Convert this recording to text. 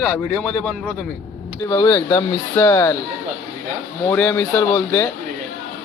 Video मध्ये बनवतो तुम्ही. ते बघू एकदा मिसल, मोर्या मिसल बोलते.